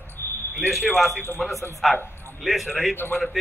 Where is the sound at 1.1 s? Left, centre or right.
Left.